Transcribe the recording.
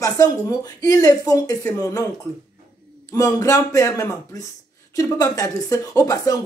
Pasteur Ngomo, il est fond et c'est mon oncle. Mon grand-père même en plus. Tu ne peux pas t'adresser au pasteur.